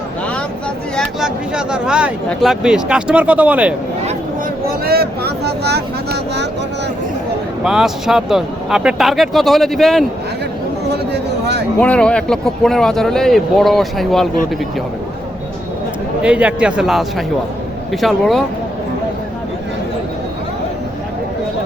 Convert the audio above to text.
দাম চাচ্ছি 1,20,000 ভাই। 1,20,000। কাস্টমার কত বলে? কাস্টমার বলে 5,000, 7,000, 10,000 বলে। 5, 7, 10। আপনার টার্গেট কত হলে দিবেন? আগে 15 হলে দিয়ে দেবো ভাই। 15, 1,15,000 হলে এই বড় শাহিওয়াল গরুটি বিক্রি হবে। এই যে একটি আছে লাল শাহিওয়াল, বিশাল বড়।